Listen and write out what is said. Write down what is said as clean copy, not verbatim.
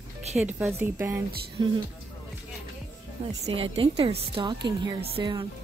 Kid Fuzzy bench. Let's see, I think they're stocking here soon.